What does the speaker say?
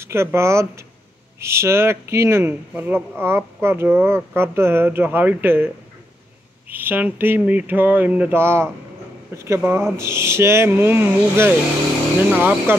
उसके बाद सेकिनन मतलब आपका जो कद है, जो हाइट है, सेंटीमीटर इमदा। उसके बाद से मुम मुगे यानी आपका।